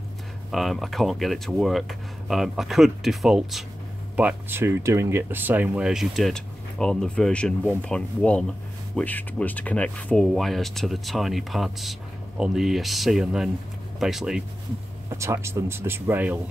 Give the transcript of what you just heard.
I can't get it to work. I could default back to doing it the same way as you did on the version 1.1, which was to connect four wires to the tiny pads on the ESC and then basically attach them to this rail.